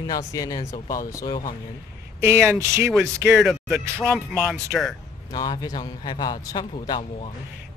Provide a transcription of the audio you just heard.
听到 CNN 所报的所有谎言， And she was scared of the Trump monster. 然后他非常害怕川普大魔王。